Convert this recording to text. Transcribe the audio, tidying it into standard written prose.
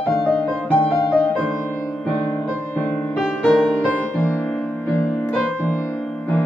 (no speech)